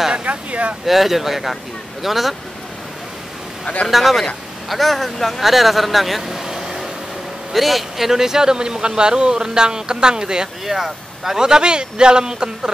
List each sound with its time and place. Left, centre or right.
0.2 s speech: right
0.8 s speech: centre
3.9 s speech: centre
6.4 s vehicle: centre
7.5 s speech: centre
8.1 s a man's voice: centre
10.6 s speech: centre
11.3 s a man's voice: right